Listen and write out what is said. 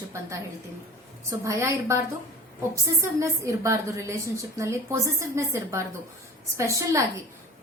ಅಂತ ಹೇಳ್ತೀನಿ. ಸೊ ಭಯ ಇರಬಾರ್ದು, ಒಬ್ಸೆಸಿವ್ನೆಸ್ ಇರಬಾರ್ದು ರಿಲೇಶನ್ಶಿಪ್ ನಲ್ಲಿ, ಪೊಸೆಸಿವ್ನೆಸ್ ಇರಬಾರ್ದು ಸ್ಪೆಷಲ್ ಆಗಿ.